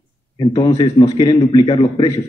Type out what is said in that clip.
Entonces nos quieren duplicar los precios.